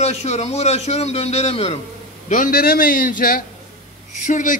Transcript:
Uğraşıyorum, uğraşıyorum, döndüremiyorum. Döndüremeyince şuradaki